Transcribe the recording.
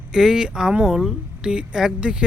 এই আমলটি একদিকে।